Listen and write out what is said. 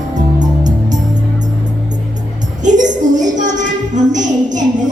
ഇന്ന് സ്കൂളിൽ പോകാൻ അമ്മ എനിക്ക്.